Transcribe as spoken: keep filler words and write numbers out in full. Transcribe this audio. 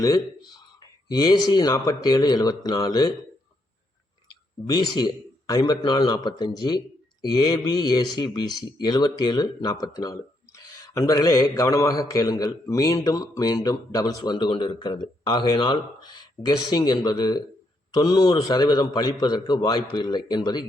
AC நாற்பத்தேழு எழுபத்தி நாலு, பிசி ஐம்பத்தி நாலு நாற்பத்தஞ்சு, AB AC PC எழுபத்தேழு நாற்பத்தி நாலு. அன்பர்களே, கவனமாக கேளுங்கள். மீண்டும் மீண்டும் டபுள்ஸ் வந்து கொண்டிருக்கிறது. ஆகையினால் கெஸ்ஸிங் என்பது தொண்ணூறு சதவீதம் பலிப்பதற்கு வாய்ப்பு இல்லை என்பது.